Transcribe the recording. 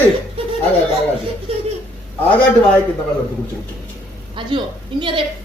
ആകാട്ട് ആകാട്ട് ആകാട്ട് വായിക്കുന്ന വെള്ളം എടുത്ത് കുടിച്ചു കുടിച്ചു കുടിച്ചു. അജോ, ഇനി അത്.